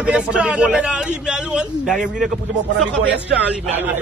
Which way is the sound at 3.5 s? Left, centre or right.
Centre.